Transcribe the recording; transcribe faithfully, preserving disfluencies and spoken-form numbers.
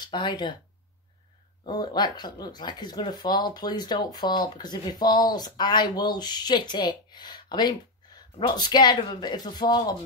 Spider. Oh, it like, looks like he's gonna fall. Please don't fall, because if he falls, I will shit it. I mean, I'm not scared of him, but if they fall on